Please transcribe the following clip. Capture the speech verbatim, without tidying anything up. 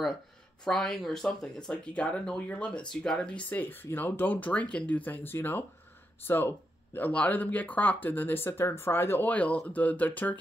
A frying or something. It's like you gotta know your limits. You gotta be safe, you know. Don't drink and do things, you know. So a lot of them get crocked and then they sit there and fry the oil, the, the turkey.